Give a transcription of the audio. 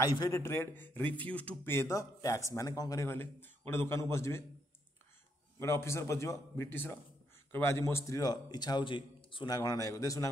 Private trade refuse to pay the tax. ମାନେ କ'ଣ କରିବେ କହିଲେ, ଗୋଟେ ଦୋକାନକୁ ପଶିଯିବେ, ଗୋଟେ ଅଫିସର ପଶିଯିବ ବ୍ରିଟିଶର, କହିବ ଆଜି ମୋ ସ୍ତ୍ରୀର ଇଚ୍ଛା ହେଉଛି ସୁନା ଗହଣା ନେବାକୁ, ଦେ ସୁନା।